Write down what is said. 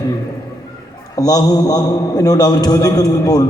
അള്ളാഹുവിനോട് അവർ ചോദിക്കുമ്പോൾ.